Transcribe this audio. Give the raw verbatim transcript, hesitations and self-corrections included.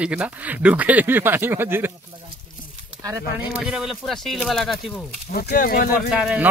କିନା ଢୁକେଇବି ପାଣି ମଝିରେ। ଆରେ ପାଣି ମଝିରେ ବୋଲେ ପୁରା ସିଲ୍ ବାଲାଟା ଥିବ। ବର୍ଷାରେ।